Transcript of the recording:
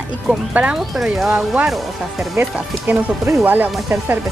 Y compramos, pero llevaba guaro, o sea, cerveza. Así que nosotros igual le vamos a echar cerveza.